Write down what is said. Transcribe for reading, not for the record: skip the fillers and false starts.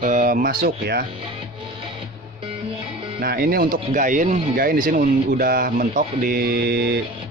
masuk ya. Nah, ini untuk gain di sini udah mentok di.